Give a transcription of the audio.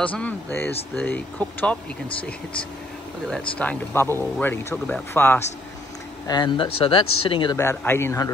There's the cooktop. You can see it's, look at that, starting to bubble already. Talk about fast. And so that's sitting at about 1800